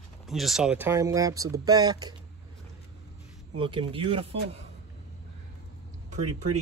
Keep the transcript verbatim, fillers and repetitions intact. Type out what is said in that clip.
You just saw the time lapse of the back. Looking beautiful. Pretty, pretty.